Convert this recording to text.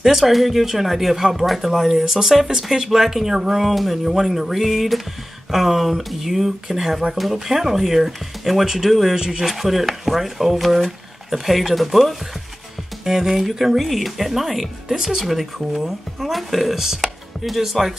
This right here gives you an idea of how bright the light is. So say if it's pitch black in your room and you're wanting to read, you can have like a little panel here. And what you do is you just put it right over the page of the book, and then you can read at night. This is really cool. I like this. You just like